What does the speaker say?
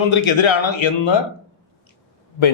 മുഖ്യമന്ത്രിക്കെതിരാണ് എന്ന്.